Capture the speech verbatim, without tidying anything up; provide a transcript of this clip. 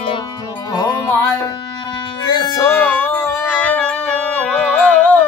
মায় কেশো।